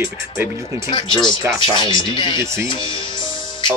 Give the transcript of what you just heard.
Baby, you can keep the girl gossip, I don't need it, you see.